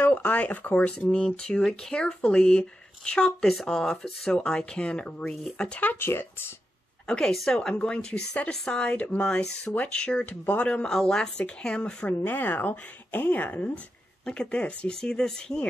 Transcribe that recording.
So I, of course, need to carefully chop this off so I can reattach it. Okay, so I'm going to set aside my sweatshirt bottom elastic hem for now, and look at this. You see this here?